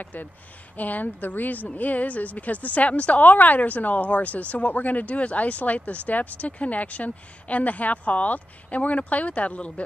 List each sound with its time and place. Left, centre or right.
0.0 s a woman's voice: left